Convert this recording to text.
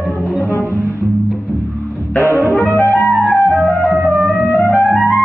(no speech)